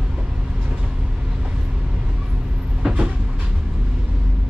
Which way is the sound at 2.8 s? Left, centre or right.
Right.